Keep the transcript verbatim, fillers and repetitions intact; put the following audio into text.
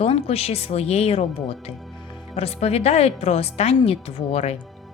Тонкощі своєї роботи, розповідають про останні твори.